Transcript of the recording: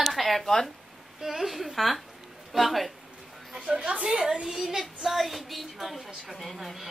Naka-aircon? Ha? Bakit? Kasi ang init na dito.